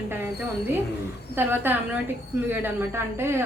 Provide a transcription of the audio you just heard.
అయితే ఉంది. తర్వాత అమ్నియోటిక్ ఫ్లూయిడ్ అనమాట, అంటే.